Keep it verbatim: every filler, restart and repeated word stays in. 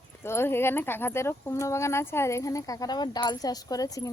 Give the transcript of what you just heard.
তো এখানে কাকাদেরও কুমড়ো বাগান আছে, আর এখানে কাকারা আবার ডাল চাষ করেছে।